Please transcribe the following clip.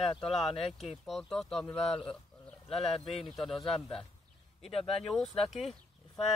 Lehet találni egy-két pontot, amivel le lehet bénítani az embert. Ide benyúlsz neki, fel.